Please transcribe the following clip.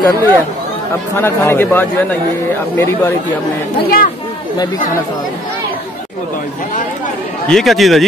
कर लिया। अब खाना खाने के बाद जो है ना, ये अब मेरी बारी थी, अब मैं भी खाना खा रहा हूँ। ये क्या चीज़ है जी?